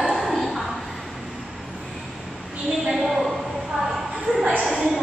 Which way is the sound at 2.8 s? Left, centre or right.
Centre.